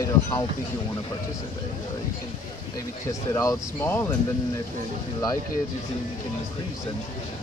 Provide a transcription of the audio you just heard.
How big you want to participate. You can maybe test it out small, and then if you like it, you can increase. And